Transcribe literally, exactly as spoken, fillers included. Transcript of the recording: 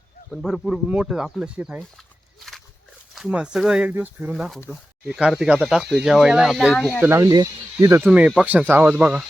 पण भरपूर मोठं आपलं शेत आहे. तुम्हाला सगळं एक दिवस फिरून दाखवतो. हे कार्तिक आता टाकतोय जेवायला. आपल्याला भूक तर लागली आहे. तिथं तुम्ही पक्ष्यांचा आवाज बघा.